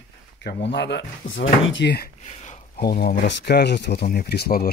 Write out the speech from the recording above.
Кому надо, звоните. Он вам расскажет. Вот он мне прислал два.